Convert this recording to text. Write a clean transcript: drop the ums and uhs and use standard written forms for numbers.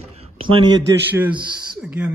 Plenty of dishes. Again,